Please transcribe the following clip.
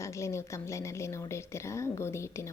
ಆಗಲೇ ನೀವು ತಮ್ಲೈನಲ್ಲಿ ನೋಡಿರ್ತೀರ, ಗೋಧಿ ಹಿಟ್ಟಿನ.